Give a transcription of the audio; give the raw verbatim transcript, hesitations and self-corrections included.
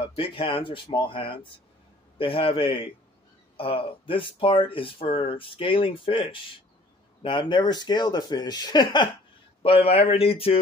Big hands or small hands. They have a, uh, this part is for scaling fish. Now, I've never scaled a fish, but if I ever need to,